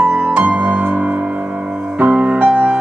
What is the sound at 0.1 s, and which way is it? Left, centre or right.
Music, right.